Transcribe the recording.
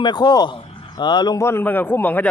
แมคโคร เออลุงพลเพิ่นก็คุ้มของเขาเจ้า